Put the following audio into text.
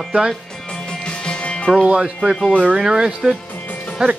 Update for all those people that are interested. Had a